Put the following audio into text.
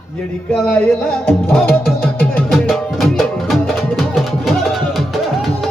येडी करायला व्हावंच लागतं. येडी. येडी करायला.